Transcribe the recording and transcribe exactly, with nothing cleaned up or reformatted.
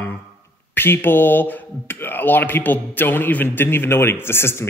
People, a lot of people don't even, didn't even know what the system